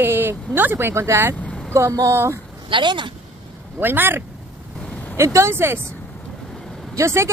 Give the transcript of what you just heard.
No se puede encontrar, como la arena o el mar. Entonces, yo sé que